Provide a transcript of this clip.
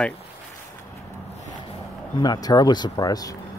I'm not terribly surprised.